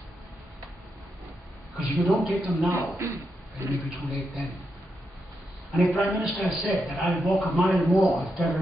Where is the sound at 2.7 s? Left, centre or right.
Right.